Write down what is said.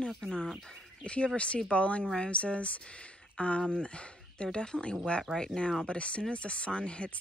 Open up. If you ever see Bowling roses, they're definitely wet right now, but as soon as the sun hits